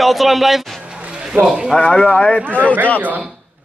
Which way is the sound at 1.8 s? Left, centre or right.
Left.